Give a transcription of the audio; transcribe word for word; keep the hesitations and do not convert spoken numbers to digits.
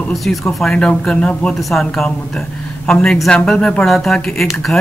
उस चीज़ को find out करना बहुत आसान काम होता है। हमने एग्जाम्पल में पढ़ा था कि एक घर।